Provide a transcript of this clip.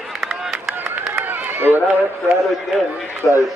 There were no extra added men, so.